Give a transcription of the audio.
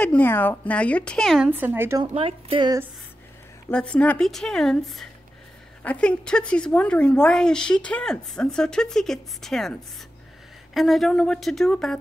Now you're tense, and I don't like this. Let's not be tense. I think Tootsie's wondering, why is she tense? And so Tootsie gets tense. And I don't know what to do about